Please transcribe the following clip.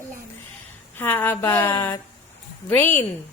How about rain?